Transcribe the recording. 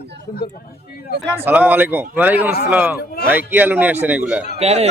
আসসালামু আলাইকুম। ওয়ালাইকুম আসসালাম। ভাই, কি আলু নিয়ে আসছেন এগুলা?